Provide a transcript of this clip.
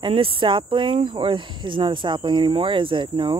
And this sapling, or is not a sapling anymore, is it? No.